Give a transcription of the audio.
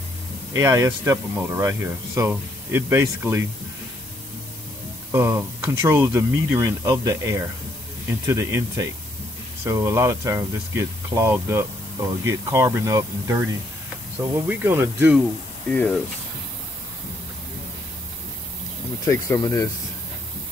AIS stepper motor right here. So it basically controls the metering of the air into the intake. So a lot of times this gets clogged up or get carbon up and dirty. So what we're gonna do is I'm gonna take some of this.